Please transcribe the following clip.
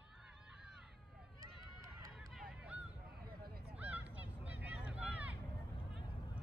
Yeah, no, that's cool.